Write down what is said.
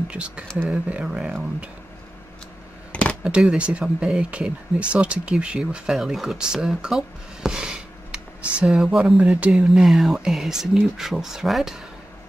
Just curve it around. I do this if I'm baking, and it sort of gives you a fairly good circle. So what I'm going to do now is a neutral thread.